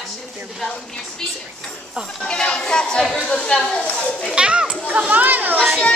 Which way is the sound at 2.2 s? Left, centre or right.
Centre.